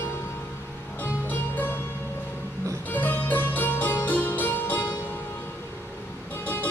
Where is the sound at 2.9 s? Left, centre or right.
Left.